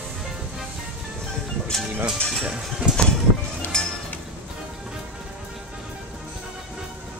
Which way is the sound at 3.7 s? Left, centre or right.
Centre.